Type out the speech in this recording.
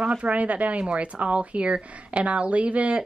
Don't have to write any of that down anymore. It's all here, and I leave it.